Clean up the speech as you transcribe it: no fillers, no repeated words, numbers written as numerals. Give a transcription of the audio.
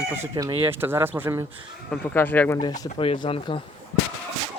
Posypiemy jeść, to zaraz możemy wam pokażę, jak będę sypał jedzonko.